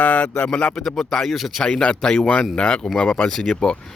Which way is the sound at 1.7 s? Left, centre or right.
Centre.